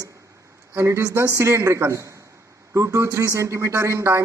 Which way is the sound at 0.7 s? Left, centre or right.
Right.